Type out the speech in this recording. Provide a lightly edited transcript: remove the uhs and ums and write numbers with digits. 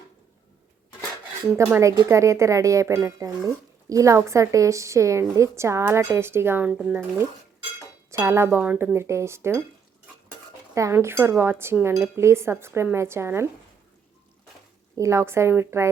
ఇంకా మన egg curry అయితే రెడీ అయిపోయినట్టండి. ఇలా ఒకసారి టేస్ట్ చేయండి, చాలా టేస్టీగా ఉంటుందండి, చాలా బాగుంటుంది taste. Thank you for watching అండి. Please subscribe my channel. ఇలా ఒకసారి మీరు ట్రై.